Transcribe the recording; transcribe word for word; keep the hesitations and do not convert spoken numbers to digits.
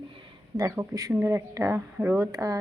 দেখো কি সুন্দর একটা রোদ। আর।